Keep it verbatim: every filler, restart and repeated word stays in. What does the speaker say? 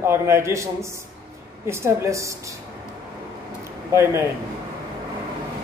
Organizations established by man.